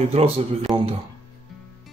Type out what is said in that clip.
Drodzy, wygląda.